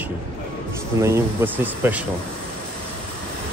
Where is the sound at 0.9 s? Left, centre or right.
Centre.